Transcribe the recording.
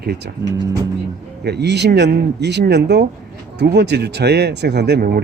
이렇게 있죠. 그러니까 20년도 두 번째 주차에 생산된 메모리.